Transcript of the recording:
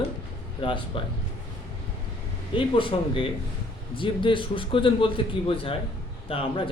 হ্রাস পায়। এই প্রসঙ্গে জীবদের শুষ্কোজন বলতে কী বোঝায় তা আমরা।